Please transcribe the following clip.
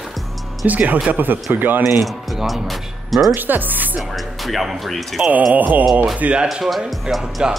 Just get hooked up with a Pagani. Pagani merch. Merch? That's... Don't worry, we got one for you too. Oh, see that, Troy? I got hooked up.